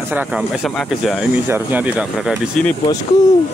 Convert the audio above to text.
Seragam SMA guys ya. Ini seharusnya tidak berada di sini bosku.